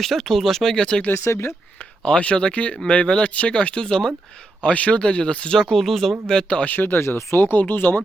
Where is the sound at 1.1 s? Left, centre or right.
Left.